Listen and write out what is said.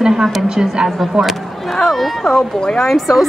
And a half inches as before. No. Oh boy, I'm so